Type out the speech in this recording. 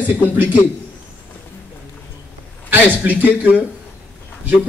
C'est compliqué à expliquer que je